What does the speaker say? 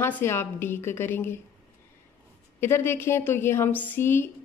से आप डी के करेंगे। इधर देखें तो ये हम सी।